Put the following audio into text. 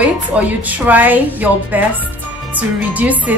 It, or you try your best to reduce it.